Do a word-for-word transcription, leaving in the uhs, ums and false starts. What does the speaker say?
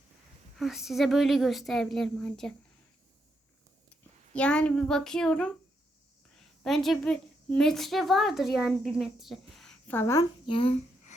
Hah, size böyle gösterebilirim anca. Yani bir bakıyorum. Bence bir metre vardır yani, bir metre falan. Yani.